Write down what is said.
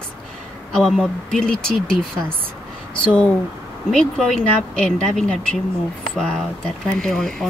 Our mobility differs. So me growing up and having a dream of that one day I'll own